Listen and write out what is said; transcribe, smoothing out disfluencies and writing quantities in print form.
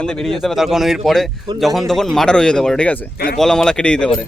বেরিয়ে যেতে হবে, তার কারণ এরপরে যখন তখন মার্ডার হয়ে যেতে পারে, ঠিক আছে, মানে গলা মলা কেটে দিতে পারে।